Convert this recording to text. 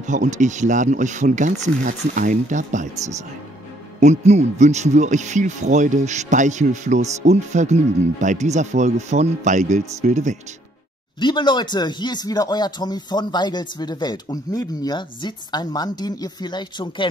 Und ich laden euch von ganzem Herzen ein, dabei zu sein. Und nun wünschen wir euch viel Freude, Speichelfluss und Vergnügen bei dieser Folge von Weigels Wilde Welt. Liebe Leute, hier ist wieder euer Tommy von Weigels Wilde Welt und neben mir sitzt ein Mann, den ihr vielleicht schon kennt.